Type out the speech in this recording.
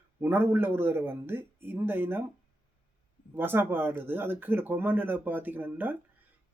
உணர்வுள்ள ஒருத்தர் வந்து இந்த இனம் வசப்பாடுது. அதுக்கு கீழே கொமெண்டில் பார்த்தீங்கன்னா.